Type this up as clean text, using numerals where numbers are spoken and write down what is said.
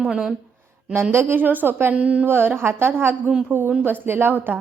म्हणून. नंदकिशोर सोफ्यावर हातात हात गुंफवून बसलेला होता.